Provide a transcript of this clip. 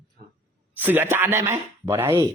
สื่ออาจารย์ได้ไหมบ่ได้